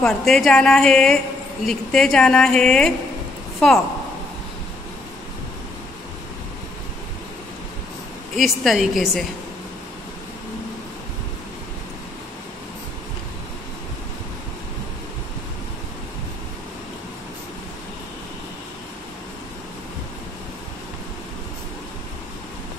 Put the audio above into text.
पढ़ते जाना है, लिखते जाना है फ, इस तरीके से।